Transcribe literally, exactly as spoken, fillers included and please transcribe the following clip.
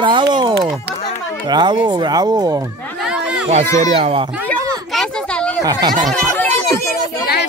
Bravo. Bravo, bravo. ¿Cuál sería va? Esta está linda.